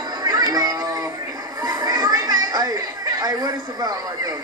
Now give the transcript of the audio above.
No. Hey, what it's about right there?